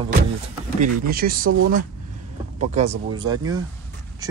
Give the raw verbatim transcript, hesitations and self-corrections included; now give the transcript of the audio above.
Выглядит передняя часть салона. Показываю заднюю.